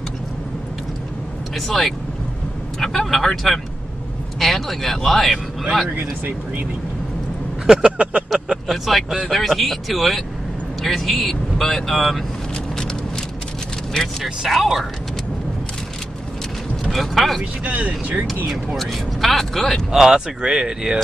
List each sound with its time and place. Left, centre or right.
1.5 s speech: centre
5.9 s speech: right
7.6 s a sound: centre
8.0 s speech: right
8.6 s speech: centre
14.5 s speech: centre
16.9 s speech: centre
17.6 s speech: right
18.8 s speech: centre
19.9 s speech: centre